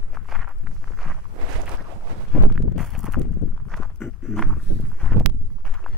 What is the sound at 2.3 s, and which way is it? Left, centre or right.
Walk, left.